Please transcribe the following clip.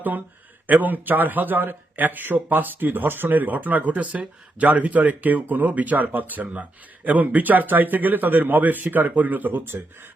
এবং 4105টি ধর্ষণের ঘটনা ঘটেছে, যার ভিতরে কেউ কোনো বিচার পাচ্ছেন না এবং বিচার চাইতে গেলে তাদের মবের শিকারে পরিণত হচ্ছে।